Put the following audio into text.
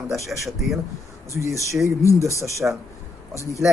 Esetén az ügyészség mindösszesen az egyik.